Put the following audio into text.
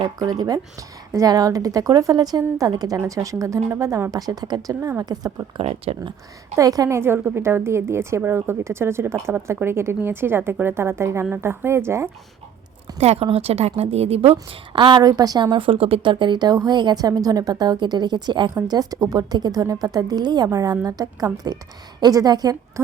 করে দিবেন। যারা অলরেডি তা করে ফেলেছেন তাদেরকে জানাচ্ছি অসংখ্য ধন্যবাদ আমার পাশে থাকার জন্য, আমাকে সাপোর্ট করার জন্য। তো এখানে এই যে ওলকপিটাও দিয়ে দিয়েছি। এবার ওলকপিটা ছোটো ছোটো পাতলা পাতলা করে কেটে নিয়েছি যাতে করে তাড়াতাড়ি রান্নাটা হয়ে যায়। তো এখন হচ্ছে ঢাকনা দিয়ে দিব। আর ওই পাশে আমার ফুলকপির তরকারিটাও হয়ে গেছে, আমি ধনেপাতাও কেটে রেখেছি। এখন জাস্ট উপর থেকে ধনেপাতা দিলেই আমার রান্নাটা কমপ্লিট। এই যে দেখেন।